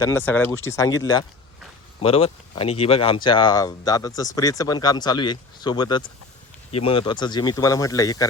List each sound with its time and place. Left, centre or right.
0.0 s speech: centre